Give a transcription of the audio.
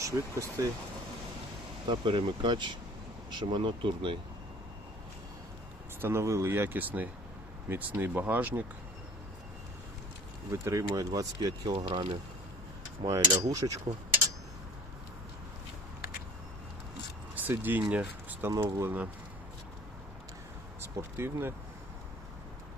Швидкостей та перемикач Shimano Tourney. Встановили якісний міцний багажник, витримує 25 кг, має лягушечку. Сидіння встановлено спортивне.